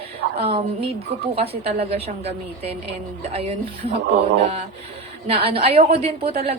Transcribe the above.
Need ko po kasi talaga siyang gamitin and ayun nga po na ano, ayoko din po talaga.